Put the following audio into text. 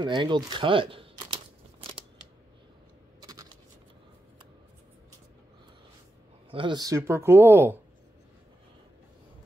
An angled cut. That is super cool.